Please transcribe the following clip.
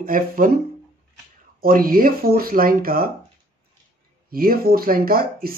F1, और ये force line का इस।